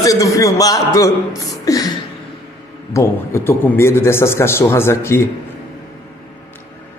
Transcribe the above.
Sendo filmado. Bom, eu tô com medo dessas cachorras aqui.